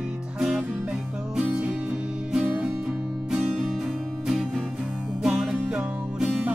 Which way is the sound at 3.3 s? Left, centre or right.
Centre.